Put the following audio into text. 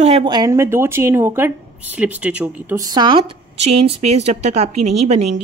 है वो एंड में 2 चेन होकर स्लिप स्टिच होगी। तो 7 चेन स्पेस जब तक आपकी नहीं बनेंगी।